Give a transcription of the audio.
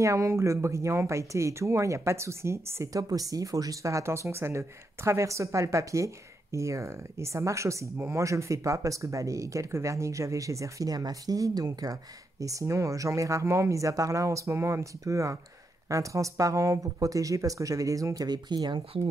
À ongles brillants, pailletés et tout, il n'y a pas de souci, c'est top aussi. Il faut juste faire attention que ça ne traverse pas le papier et ça marche aussi. Bon, moi je le fais pas parce que les quelques vernis que j'avais, je les ai refilés à ma fille. Donc, et sinon, j'en mets rarement, mis à part là en ce moment un petit peu un transparent pour protéger parce que j'avais les ongles qui avaient pris un coup.